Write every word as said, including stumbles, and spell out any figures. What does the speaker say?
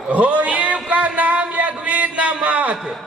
Горілка нам як рідна мати.